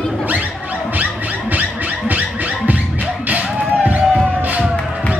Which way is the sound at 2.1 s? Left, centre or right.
Right.